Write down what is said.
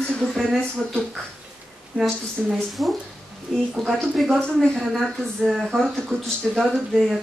Си го пренесла тук, нашето семейство. И когато приготвяме храната за хората, които ще дойдат да я